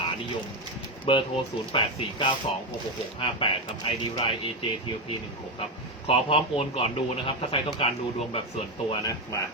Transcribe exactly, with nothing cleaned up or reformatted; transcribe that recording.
านิยม เบอร์โทร ศูนย์ แปด สี่ เก้า สอง หก หก หก ห้า แปด ครับ ไอ ดี ไลน์ เอ เจ ที โอ พี หนึ่ง หก ครับ ขอพร้อมโอนก่อนดูนะครับ ถ้าใครต้องการดูดวงแบบส่วนตัวนะ มา